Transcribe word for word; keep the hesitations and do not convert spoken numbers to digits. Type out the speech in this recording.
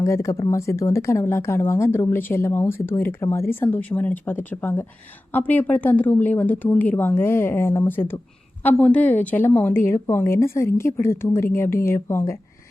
அதுக்கப்புறமா சித்து வந்து கனவுலாம் காணுவாங்க. அந்த ரூமில் செல்லமாவும் சித்துவும் இருக்கிற மாதிரி சந்தோஷமாக நினச்சி பார்த்துட்டு இருப்பாங்க. அப்படியே படுத்து அந்த ரூம்லேயே வந்து தூங்கிடுவாங்க நம்ம சித்து. அப்போ வந்து செல்லம்மா வந்து எழுப்புவாங்க, என்ன சார் இங்கே படுத்து தூங்குறீங்க அப்படின்னு எழுப்புவாங்க.